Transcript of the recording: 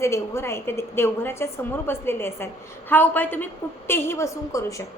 देवघर आहे त्या देवघराच्या समोर बसलेले असाल, हा उपाय तुम्ही कुठेही बसून करू शकता.